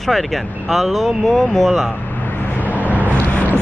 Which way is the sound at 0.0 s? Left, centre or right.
Centre.